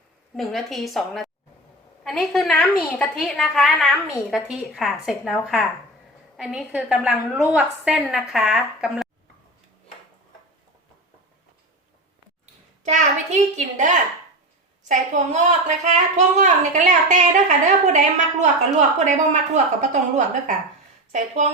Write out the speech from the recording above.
1 นาที2 นาที อันนี้คือน้ำหมี่กะทินะคะ น้ำหมี่กะทิค่ะ เสร็จแล้วค่ะ อันนี้คือกำลังลวกเส้นนะคะกำลัง จ้าวิธีกินเด้อ ใส่ถั่วงอกนะคะถั่วงอกเนี่ยก็แล้วแต่เด้อค่ะเด้อผู้ใดมักลวกก็ลวกผู้ใดบ่มักลวกก็บ่ต้องลวกเด้อค่ะ ใส่ถั่ว